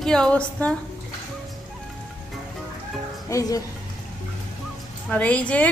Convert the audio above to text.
কি অবস্থা, এই যে। আর এই যে।